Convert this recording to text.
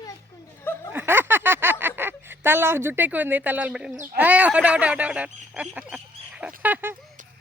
తల జుట్టు ఎక్కువ ఉంది, తల పెట్టుకున్నా. ఒకటి ఒకటి ఒకటి ఒకటి.